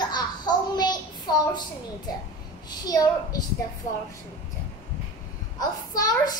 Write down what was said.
A homemade force meter. Here is the force meter. A force